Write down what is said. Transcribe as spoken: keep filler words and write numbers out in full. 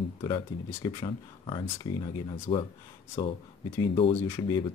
To that in the description or on screen again as well. So between those, you should be able